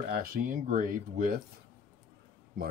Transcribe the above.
Actually engraved with my